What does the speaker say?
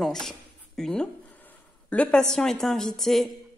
Planche 1. Le patient est invité.